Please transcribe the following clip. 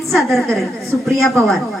सादर करेल सुप्रिया पवार.